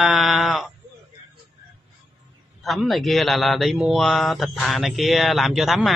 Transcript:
Thắm này kia là đi mua thịt thà này kia làm cho Thắm ăn.